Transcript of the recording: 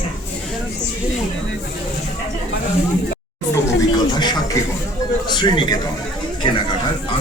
অভিজ্ঞতার সাক্ষী হন। শ্রীনিকেতন, কেনাকাটার।